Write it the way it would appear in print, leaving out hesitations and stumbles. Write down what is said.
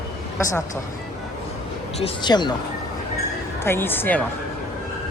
Patrz na to. Tu jest ciemno. Tutaj nic nie ma.